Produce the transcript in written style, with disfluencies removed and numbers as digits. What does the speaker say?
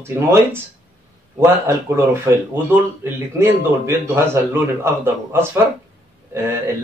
والكلوروفيل، ودول الاثنين دول بيدوا هذا اللون الأخضر والاصفر.